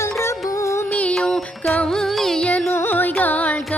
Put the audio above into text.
பூமியும் கவ்விய நோய்கள்.